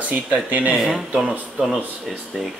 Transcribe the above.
Tiene tonos.